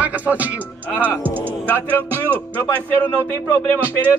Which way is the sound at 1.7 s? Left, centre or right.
Left.